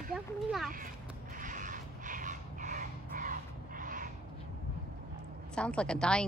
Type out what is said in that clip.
Definitely not. Sounds like a dying